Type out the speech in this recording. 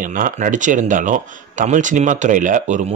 நடிச்சிருந்தாலும் Tamil cinema துறையில் ஒரு